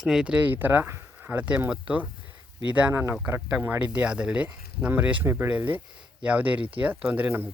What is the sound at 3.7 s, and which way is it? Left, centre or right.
Speech, centre.